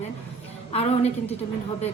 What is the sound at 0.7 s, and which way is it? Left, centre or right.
Speech, centre.